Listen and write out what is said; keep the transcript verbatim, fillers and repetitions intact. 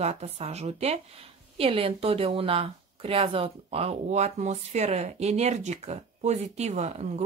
Gata să ajute. Ele întotdeauna creează o, o atmosferă energică, pozitivă în grup.